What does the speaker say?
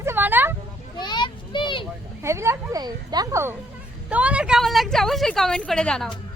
মানা হেভি লাগছে। দেখো তোমাদের কেমন লাগছে অবশ্যই কমেন্ট করে জানাও।